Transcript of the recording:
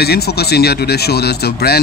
In Focus India today showed us the brand